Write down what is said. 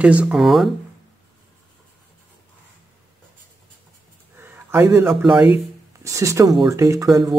It is on. I will apply system voltage 12